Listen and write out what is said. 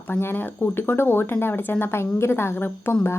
അപ്പം ഞാൻ കൂട്ടിക്കൊണ്ട് പോയിട്ടുണ്ട്. അവിടെ ചെന്നാൽ ഭയങ്കര തകർപ്പും.